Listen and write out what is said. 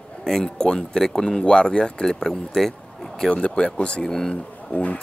Encontré con un guardia que le pregunté que dónde podía conseguir un